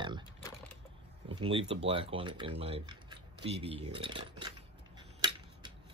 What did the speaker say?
I can leave the black one in my BB unit.